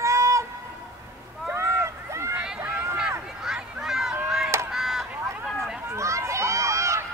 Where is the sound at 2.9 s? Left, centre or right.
Centre.